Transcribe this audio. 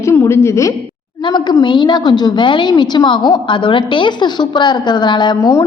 முடிஞ்சுது. நமக்கு மெயினாக கொஞ்சம் வேலையும் மிச்சமாகும். அதோட டேஸ்ட்டு சூப்பராக இருக்கிறதுனால 3.